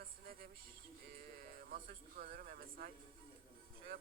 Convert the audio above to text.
Ne demiş? Masaüstü kullanıyorum, MSI. Şöyle.